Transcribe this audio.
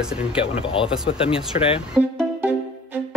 I didn't get one of all of us with them yesterday.